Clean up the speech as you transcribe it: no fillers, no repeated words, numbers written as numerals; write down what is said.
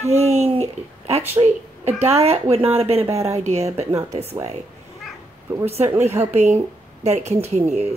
Actually, a diet would not have been a bad idea, but not this way. But we're certainly hoping that it continues.